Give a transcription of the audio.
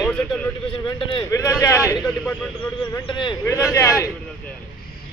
Power sector notification వెంటనే విడుదల చేయాలి. Medical department notification వెంటనే విడుదల చేయాలి.